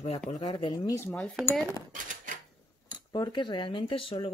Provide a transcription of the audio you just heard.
Voy a colgar del mismo alfiler porque realmente solo